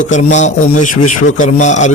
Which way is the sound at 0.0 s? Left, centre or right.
Left.